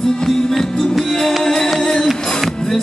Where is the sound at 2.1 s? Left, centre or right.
Centre.